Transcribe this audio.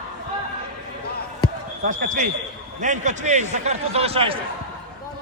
Сашка твій. Ненько твій, Захар тут залишайся.